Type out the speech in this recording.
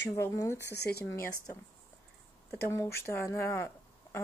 Очень волнуется с этим местом, потому что она.